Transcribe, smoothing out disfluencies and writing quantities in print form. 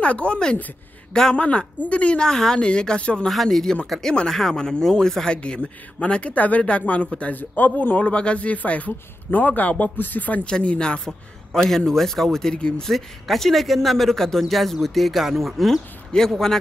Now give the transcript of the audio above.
Na gọọmenti ga-ama na ndị niile ahụ a na-enyegasị ọrụ na ha na-eri, maka ịma na ha ama na mụrụ onwere ife ha ga-eme. Mana kịta Very Dark Man pụtazi, ọ bụrụ na ọlụbagazi 5 na ọ ga-agbapụsi fa ncha niile afọ ọhịa na wee ka wetara gị m sị ka Chineke nna merụ ka Don Jazzy weta ego anụnwa ya ekwekwana.